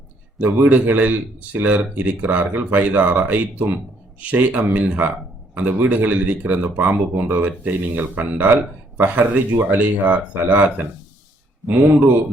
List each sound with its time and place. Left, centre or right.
0.3 s speech: right